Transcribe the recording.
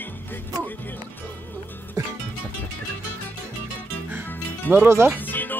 ¿No, Rosa?